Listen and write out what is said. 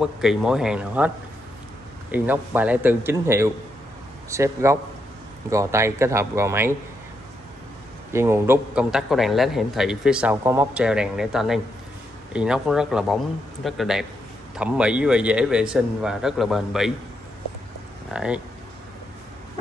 Bất kỳ mối hàng nào hết. Inox 304 chính hiệu, xếp góc, gò tay kết hợp gò máy, dây nguồn đúc, công tắc có đèn led hiển thị, phía sau có móc treo đèn để tuning. Inox nó rất là bóng, rất là đẹp, thẩm mỹ và dễ vệ sinh và rất là bền bỉ. Đấy.